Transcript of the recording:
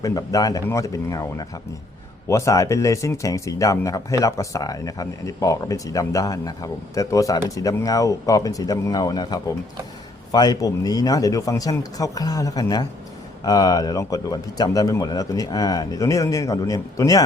เป็นแบบด้านแต่ข้างนอกจะเป็นเงานะครับนี่หัวสายเป็นเรซินแข็งสีดำนะครับ ให้รับกับสายนะครับนี่อันนี้ปลอกก็เป็นสีดำด้านนะครับผมแต่ตัวสายเป็นสีดำเงากรอบเป็นสีดำเงานะครับผม ไฟปุ่มนี้นะเดี๋ยวดูฟังก์ชันคร่าวๆแล้วกันนะ เดี๋ยวลองกดดูก่อนพี่จำได้ไม่หมดแล้วนะตัวนี้นี่ตัวนี้ก่อนดูเนี่ยตัวเนี้ย